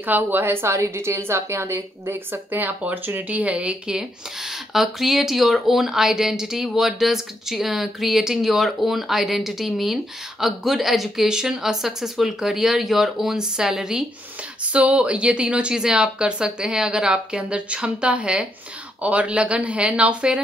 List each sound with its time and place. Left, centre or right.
0.0 s a woman's voice: right
2.5 s speech: right
3.3 s speech: right
4.7 s speech: centre
14.7 s a woman's voice: right